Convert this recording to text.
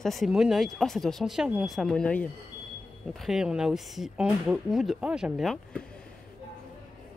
Ça, c'est Monoï. Oh, ça doit sentir bon, ça, Monoï. Après, on a aussi Ambre Oud. Oh, j'aime bien.